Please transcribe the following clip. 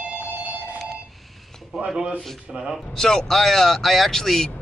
Applied Ballistics, can I help? So I actually